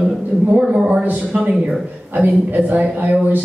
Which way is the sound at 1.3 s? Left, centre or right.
Centre.